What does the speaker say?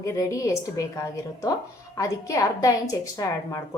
Ready ಎಷ್ಟು ಬೇಕಾಗಿರುತ್ತೋ ಅದಕ್ಕೆ ಅರ್ಧ inch extra add ಮಾಡ್ಕೊಳ್ಳಿ.